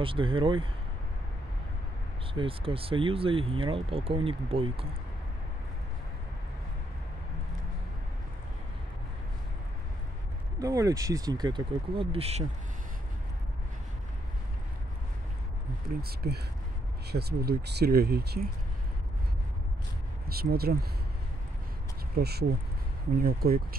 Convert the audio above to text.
Дважды Герой Советского Союза и генерал-полковник Бойко. Довольно чистенькое такое кладбище. В принципе, сейчас буду к Сереге идти. Посмотрим. Спрошу у него кое-какие.